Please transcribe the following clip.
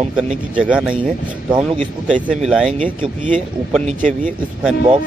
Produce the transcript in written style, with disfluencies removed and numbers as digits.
करने की जगह नहीं है, तो हम लोग इसको कैसे मिलाएंगे, क्योंकि ये ऊपर नीचे भी है इस फैन बॉक्स।